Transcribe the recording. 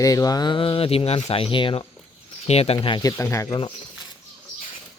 ได้ว่าทีมงานสายแห่เนาะ แห่ต่างหากเฮ็ดต่างหากแล้วเนาะ